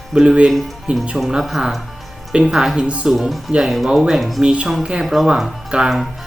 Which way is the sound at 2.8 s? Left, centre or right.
Right.